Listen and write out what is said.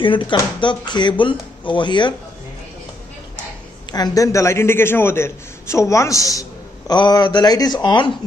You need to connect the cable over here and then the light indication over there. So once the light is on,